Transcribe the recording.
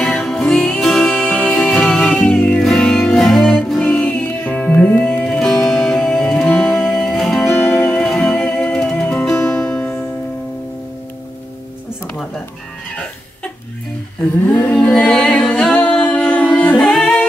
Am weary, let me rest. Or something like that.